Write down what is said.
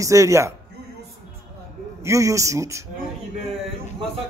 Area. UU suit. In